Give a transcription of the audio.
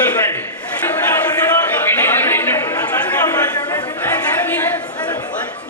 రండి.